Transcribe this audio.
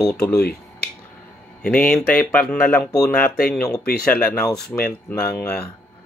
Tutuloy. Hinihintay pa na lang po natin yung official announcement ng